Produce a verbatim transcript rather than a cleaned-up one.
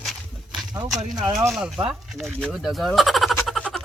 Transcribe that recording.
આવું કરીને આવ્યા લાલભા. એટલે દેવ દગાડો.